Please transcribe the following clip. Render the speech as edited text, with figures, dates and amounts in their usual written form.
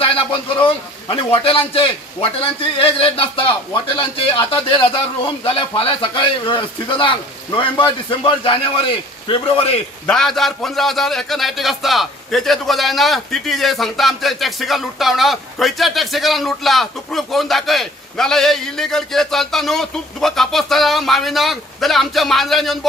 जायना बंद करूंक. आनी हॉटेलांची एक रेट नासता. हॉटेलांची आतां 1500 रूम जाल्यार फाल्यां सकाळी सिजनाक नोव्हेंबर, डिसेंबर, जानेवारी, फेब्रुवारी 10,000, 15,000 एका नायटीक आसता. तेचे तुका जायना. टीटी जे सांगता आमचे टॅक्सीकार लुट्टा म्हणा, खंयच्या टॅक्सीकारान लुटला तूं प्रूफ करून दाखय. नाल्यार हे इलिगल कितें चलता न्हू, तूं तुका कापसतना माविनाक जाल्यार आमच्या मांद्र्यान येवन.